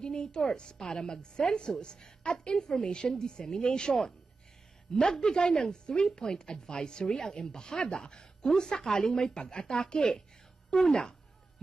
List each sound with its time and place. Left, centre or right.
0.0 s a woman's voice: left